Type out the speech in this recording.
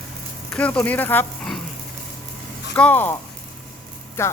เครื่องตัวนี้นะครับ ก็ จะ